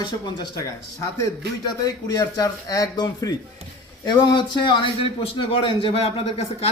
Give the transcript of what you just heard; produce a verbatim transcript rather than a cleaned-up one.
নয়শো পঞ্চাশ টাকায়, সাথে দুইটাতেই কুরিয়ার চার্জ একদম ফ্রি। এবং হচ্ছে অনেকজনই প্রশ্ন করেন যে ভাই আপনাদের কাছে।